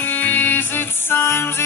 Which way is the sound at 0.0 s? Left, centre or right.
Left.